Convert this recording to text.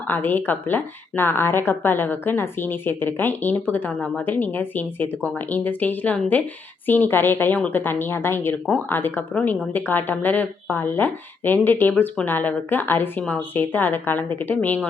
அதே கப்பில் நான் அரை கப் அளவுக்கு நான் சீனி சேர்த்துருக்கேன். இனிப்புக்கு தகுந்த மாதிரி நீங்கள் சீனி சேர்த்துக்கோங்க. இந்த ஸ்டேஜில் வந்து சீனி கரைய கரைய உங்களுக்கு தண்ணியாக தான் இருக்கும். அதுக்கப்புறம் நீங்கள் வந்து 1/4 டம்ளர் பாலில் 2 டேபிள் ஸ்பூன் அளவுக்கு அரிசி மாவு சேர்த்து அதை கலந்துக்கிட்டு மேங்கோ.